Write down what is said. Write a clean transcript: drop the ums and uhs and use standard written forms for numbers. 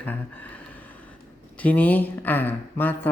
ทีนี้มาต